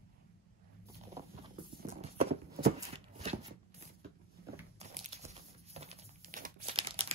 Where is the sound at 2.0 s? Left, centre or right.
Right.